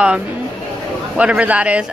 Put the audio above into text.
Whatever that is.